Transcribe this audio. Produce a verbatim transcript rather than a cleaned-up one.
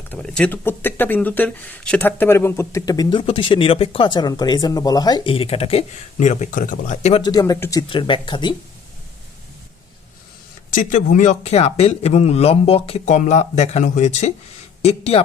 থাকতে পারে। যেহেতু প্রত্যেকটা বিন্দুতে সে থাকতে পারে এবং প্রত্যেকটা বিন্দুর প্রতি সে নিরপেক্ষ আচরণ করে, এই জন্য বলা হয় এই রেখাটাকে নিরপেক্ষ রেখা বলা হয়। এবার যদি আমরা একটু চিত্রের ব্যাখ্যা দিই, চিত্রে ভূমি অক্ষে আপেল এবং লম্ব অক্ষে কমলা দেখানো হয়েছে। একটি।